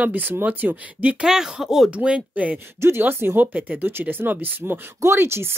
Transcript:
No be small thing. The kind hold when Judy Austin hold Pete Edochie, they say no be small. Go reach his.